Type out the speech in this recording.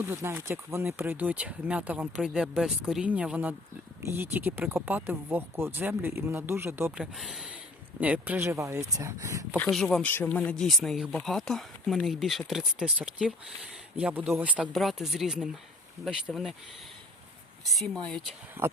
Навіть як вони пройдуть, м'ята вам пройде без коріння, вона її тільки прикопати в вогку землю, і вона дуже добре приживається. Покажу вам, що в мене дійсно їх багато, в мене їх більше 30 сортів. Я буду ось так брати з різним. Бачите, вони всі мають.